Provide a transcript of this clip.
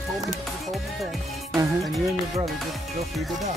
Hold the thing, and you and your brother just go feed the duck.